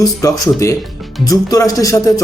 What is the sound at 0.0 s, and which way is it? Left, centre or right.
Speech, centre.